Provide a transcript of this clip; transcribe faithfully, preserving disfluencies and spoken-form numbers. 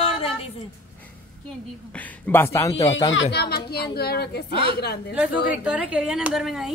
Orden, dice. ¿Quién dijo? Bastante, bastante. En la cama, ¿quién duerme? Que sí hay grandes. Los suscriptores que vienen duermen ahí.